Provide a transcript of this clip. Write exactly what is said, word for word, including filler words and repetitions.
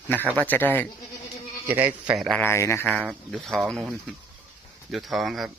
นะครับ ว่าจะได้ จะได้แฝดอะไรนะครับ ดูท้องนู่น ดูท้องครับ